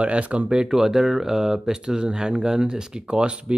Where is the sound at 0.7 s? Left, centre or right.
Centre.